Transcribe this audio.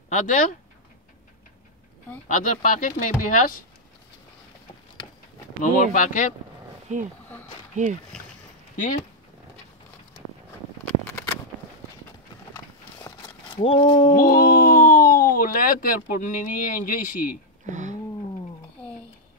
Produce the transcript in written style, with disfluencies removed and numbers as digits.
Other? Other pocket maybe has? No more pocket? Here. Here. Here? Whoa! Ooh, letter for Nini and JC. Oh. Okay.